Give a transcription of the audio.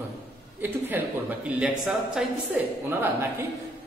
একটু খেয়াল করবা কি লেকচারার চাইতেছে ওনারা নাকি।